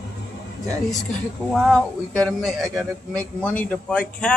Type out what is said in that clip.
Daddy's gotta go out. I gotta make money to buy cat.